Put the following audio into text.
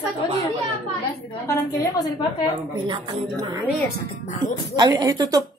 Kanan kirinya nggak usah dipakai. Binatang gimana ya, sakit banget. Ayo, ayo tutup.